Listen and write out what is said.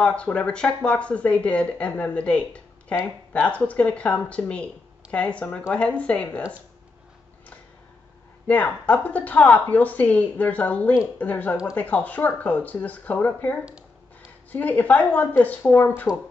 Whatever check boxes they did, and then the date. Okay, that's what's going to come to me. Okay, so I'm going to go ahead and save this. Now, up at the top, you'll see there's a link, there's a what they call short code. See this code up here? So if I want this form to